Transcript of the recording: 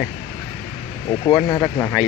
Ổ khóa nó rất là hay.